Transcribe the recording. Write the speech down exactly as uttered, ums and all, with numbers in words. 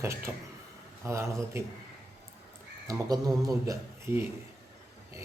കഷ്ടം, അതാണ് സത്യം. നമുക്കൊന്നും ഒന്നുമില്ല. ഈ.